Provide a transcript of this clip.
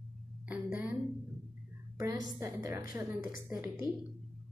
And then press the interaction and dexterity.